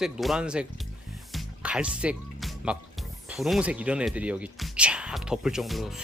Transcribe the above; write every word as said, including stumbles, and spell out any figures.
노란색, 갈색, 막 분홍색 이런 애들이 여기 쫙 덮을 정도로.